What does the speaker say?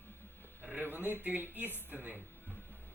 Ревнитель істини.